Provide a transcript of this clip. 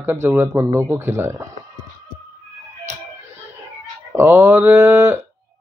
ज़रूरतमंदों को खिलाएं। और।